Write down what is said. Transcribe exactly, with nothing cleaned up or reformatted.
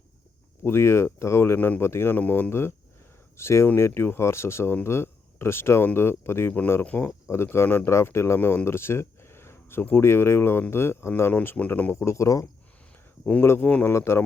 புதிய தகவல் என்னன்னு பார்த்தீங்கன்னா, நம்ம வந்து சேவ் நேட்டிவ் ஹார்சஸை வந்து ட்ரஸ்ட்டாக வந்து பதிவு பண்ண இருக்கோம். அதுக்கான டிராஃப்ட் எல்லாமே வந்துருச்சு. ஸோ கூடிய விரைவில் வந்து அந்த அனௌன்ஸ்மெண்ட்டை நம்ம கொடுக்குறோம். உங்களுக்கும் நல்ல தரம்.